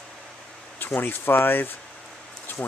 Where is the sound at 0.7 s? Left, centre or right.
Left.